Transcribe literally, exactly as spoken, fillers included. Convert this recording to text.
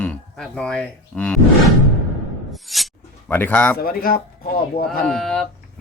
พลาดหน่อย สวัสดีครับ สวัสดีครับพ่อบัวพันธ์ ครับ